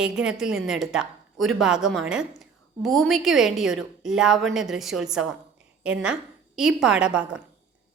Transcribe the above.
ലേഖനത്തിൽ നിന്നെടുത്ത ഒരു ഭാഗമാണ് ഭൂമിക്ക് വേണ്ടിയൊരു ലാവണ്യ ദൃശ്യോത്സവം എന്ന ഈ പാഠഭാഗം.